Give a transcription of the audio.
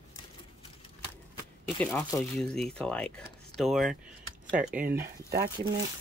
You can also use these to like store certain documents.